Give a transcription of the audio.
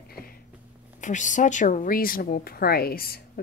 For such a reasonable price.